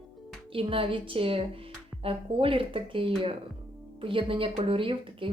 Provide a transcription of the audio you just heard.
І навіть колір такий, поєднання кольорів такий.